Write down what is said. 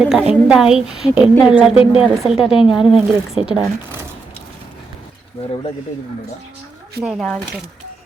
എന്തായി എന്നുള്ളതിന്റെ റിസൾട്ട് അറിയാൻ ഞാനും ഭയങ്കര എക്സൈറ്റഡ് ആണ്. വേറെ എവിടെ കിട്ടി വെച്ചിട്ടുണ്ടോടാ? ഇതേ.